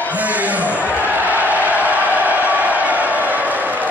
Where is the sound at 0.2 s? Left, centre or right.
Right.